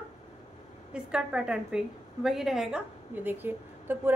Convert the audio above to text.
Skirt pattern पे वही रहेगा। ये देखिए, तो पूरा।